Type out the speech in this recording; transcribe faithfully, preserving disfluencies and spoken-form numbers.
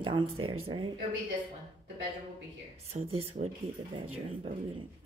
Downstairs, right? It'll be this one. The bedroom will be here. So this would be the bedroom, but we didn't.